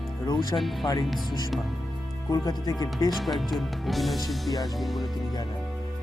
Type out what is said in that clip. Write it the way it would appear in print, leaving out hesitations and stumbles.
রৌশান ফারিন সুষমা। কলকাতা থেকে বেশ কয়েকজন অভিনয় শিল্পী আসবেন বলে তিনি জানান।